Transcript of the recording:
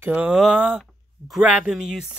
Grab him, you.